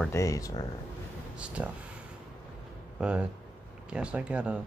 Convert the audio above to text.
Days or stuff. But guess I gotta.